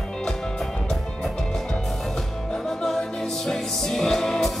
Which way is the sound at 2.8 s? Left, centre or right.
Centre.